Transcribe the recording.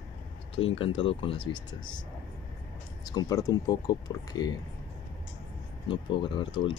Estoy encantado con las vistas. Les comparto un poco porque no puedo grabar todo el